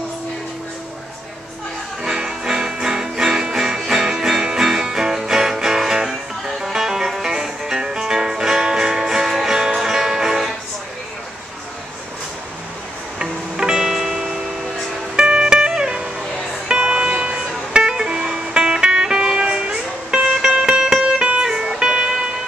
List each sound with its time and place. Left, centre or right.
2.0 s music: centre
13.2 s music: centre